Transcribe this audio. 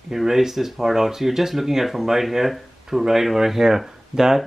Erase this part out. So you're just looking at from right here to right over here. That